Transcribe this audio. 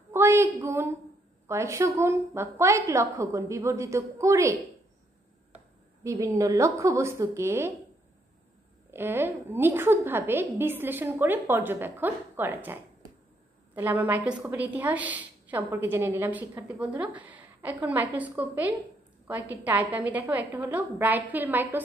কয়েক গুণ, কয়েকশো গুণ বা কয়েক লক্ষ গুণ বিবর্ধিত করে বিভিন্ন লক্ষ্যবস্তুকে নিখুঁতভাবে বিশ্লেষণ করে পর্যবেক্ষণ করা যায়। তাহলে আমরা মাইক্রোস্কোপের ইতিহাস সম্পর্কে জেনে নিলাম শিক্ষার্থী বন্ধুরা। এখন মাইক্রোস্কোপের কয়েকটি টাইপ আমি দেখাবো। একটা হলো ব্রাইট ফিল্ড।